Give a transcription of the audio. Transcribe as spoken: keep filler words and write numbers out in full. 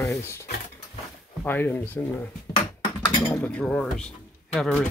Items in the all the drawers have everything.